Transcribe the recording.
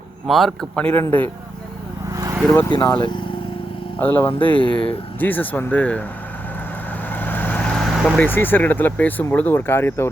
Mark 12:24, அதில் வந்து Jesus வந்து தம்முடைய சீசர்களிடத்தில் பேசும் பொழுது ஒரு காரியத்தை அவர்.